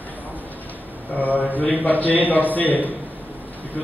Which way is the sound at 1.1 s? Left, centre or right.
Left.